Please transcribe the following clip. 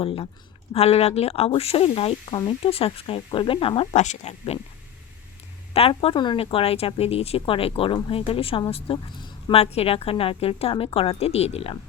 করলাম। ভালো লাগলে অবশ্যই লাইক, কমেন্ট ও সাবস্ক্রাইব করবেন, আমার পাশে থাকবেন। তারপর উনুনে কড়াই চাপিয়ে দিয়েছি। কড়াই গরম হয়ে গেলে সমস্ত মাখিয়ে রাখা নারকেলটা আমি কড়াতে দিয়ে দিলাম।